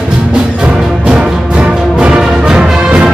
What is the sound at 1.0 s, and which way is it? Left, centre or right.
Music, right.